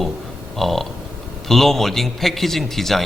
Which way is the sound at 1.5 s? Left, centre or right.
Centre.